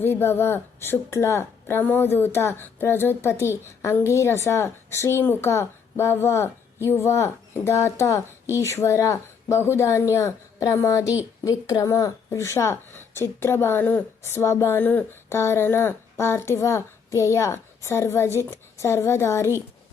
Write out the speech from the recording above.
విభవ, శుక్ల, ప్రమోదూత, ప్రజోత్పతి, అంగీరస, శ్రీముఖ, భవ, యువ, దాత, ఈశ్వర, బహుధాన్య, ప్రమాది, విక్రమ, వృష, చిత్రభాను, స్వభాను, తారణ, పార్థివ, వ్యయ, సర్వజిత్, సర్వధారి.